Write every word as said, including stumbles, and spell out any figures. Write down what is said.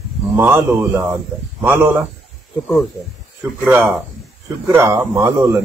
ಮಾಲೋಲ ಅಂತ. ಮಾಲೋಲ ಶುಕ್ರ ಸರ್. ಶುಕ್ರ ಶುಕ್ರ ಮಾಲೋಲ.